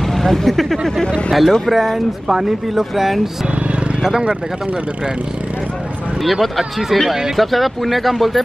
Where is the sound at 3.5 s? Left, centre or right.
Right.